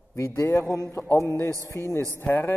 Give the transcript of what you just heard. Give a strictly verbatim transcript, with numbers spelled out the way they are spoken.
Viderunt omnes Finis Terrae.